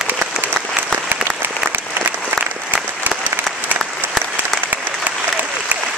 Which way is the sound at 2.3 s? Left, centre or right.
Right.